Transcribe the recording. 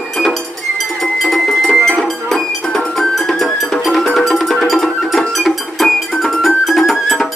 (no speech)